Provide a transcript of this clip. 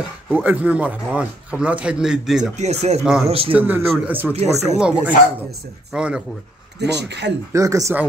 وألف من مرحبا. هاني خبنا تحيدنا يدينا. بياسات ما تهضرش. حتى اللون الأسود تبارك الله وباقي. أنا خويا داكشي كحل. ياك الساعة.